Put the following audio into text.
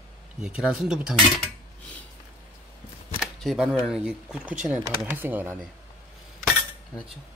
예, 계란 순두부탕. 저희 마누라는 이 쿠치는 밥을 할 생각을 안 해요. 알았죠?